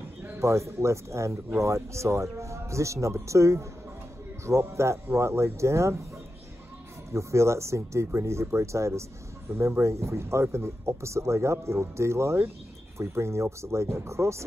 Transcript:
Both left and right side. Position number two, drop that right leg down. You'll feel that sink deeper into your hip rotators. Remembering, if we open the opposite leg up, it'll deload. If we bring the opposite leg across,